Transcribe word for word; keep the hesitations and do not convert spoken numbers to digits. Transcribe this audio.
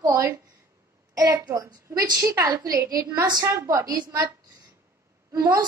Called electrons, which he calculated must have bodies much more.